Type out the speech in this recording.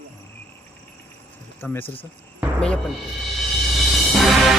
ಸರಿ, ತಮ್ಮ ಹೆಸರು ಸರ್? ಮೇಯಪ್ಪನ್.